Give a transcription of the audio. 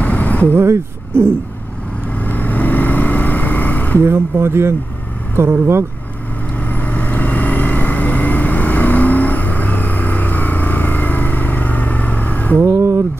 तो गाइस ये हम पहुंच गए करोल बाग। और।